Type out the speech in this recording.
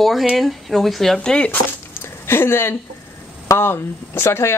Beforehand in a weekly update, and then, so I tell you.